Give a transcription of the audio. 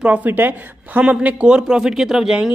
Profit है। हम अपने कोर प्रॉफिट की तरफ जाएंगे।